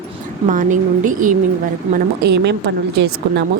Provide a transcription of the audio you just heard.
Morning నుండి evening వరకు మనము ఏమేం పనులు చేసుకున్నాము.